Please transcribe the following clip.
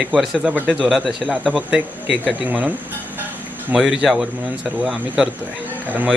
एक वर्षाचा बड्डे जोरात असेल. आता फक्त एक केक कटिंग म्हणून, मयुरीची आवड म्हणून सर्व आम्ही करतोय, कारण मयूर.